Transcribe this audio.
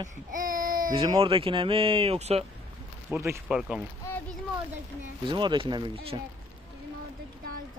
Bizim oradakine mi yoksa buradaki parka mı? Bizim oradakine. Bizim oradakine mi gideceksin? Evet. Bizim oradaki daha güzel.